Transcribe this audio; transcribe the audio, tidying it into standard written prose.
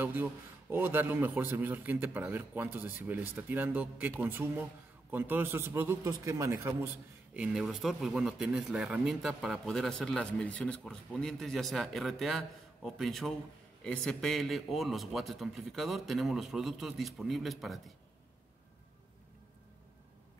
Audio o darle un mejor servicio al cliente para ver cuántos decibeles está tirando, qué consumo. Con todos estos productos que manejamos en Eurostore, pues bueno, tienes la herramienta para poder hacer las mediciones correspondientes, ya sea RTA, OpenShow, SPL o los watts de tu amplificador. Tenemos los productos disponibles para ti.